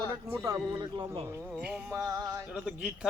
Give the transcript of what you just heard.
অনেক মোটা এবং অনেক লম্বা হয়। এটা তো গিট।